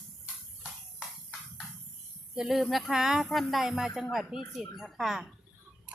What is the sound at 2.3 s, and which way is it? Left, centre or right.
A woman's voice, centre.